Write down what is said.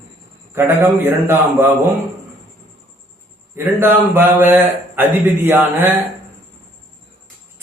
கடகம் இரண்டாம் பாவம். இரண்டாம் பாவ அதிபதியான